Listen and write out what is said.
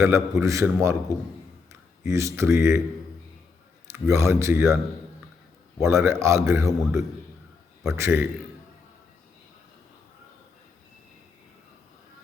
സകല പുരുഷന്മാർക്കും ഈ സ്ത്രീയെ വിവാഹം ചെയ്യാൻ വളരെ ആഗ്രഹമുണ്ട്. പക്ഷേ.